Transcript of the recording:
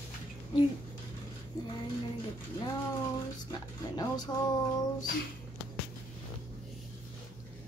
I'm gonna get the nose, not the nose holes.